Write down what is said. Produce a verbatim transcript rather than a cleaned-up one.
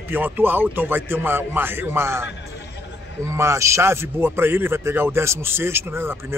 Campeão atual, então vai ter uma, uma, uma, uma chave boa para ele, ele vai pegar o décimo sexto, né, na primeira.